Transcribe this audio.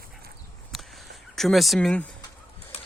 Kümesimin.